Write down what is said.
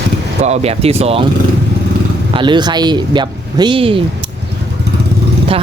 ก็เอาแบบที่สอง หรือใครแบบเฮ้ย ถ้า